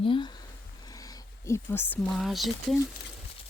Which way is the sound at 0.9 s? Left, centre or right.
Centre.